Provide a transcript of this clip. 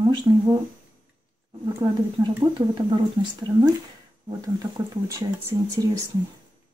Можно его выкладывать на работу вот оборотной стороной. Вот он такой получается интересный.